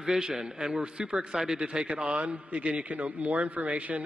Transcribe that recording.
Vision, and we're super excited to take it on. Again, you can know more information.